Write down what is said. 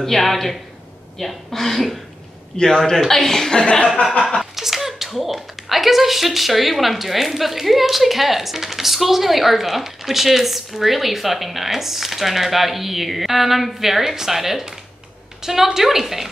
Yeah, I do. Yeah. Yeah, I do. Just going to talk. I guess I should show you what I'm doing, but who actually cares? School's nearly over, which is really fucking nice. Don't know about you. And I'm very excited to not do anything.